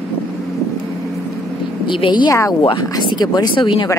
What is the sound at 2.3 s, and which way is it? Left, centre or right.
Speech, left.